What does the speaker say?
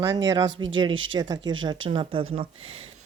Nieraz widzieliście takie rzeczy na pewno.